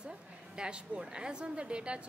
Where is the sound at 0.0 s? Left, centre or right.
Centre.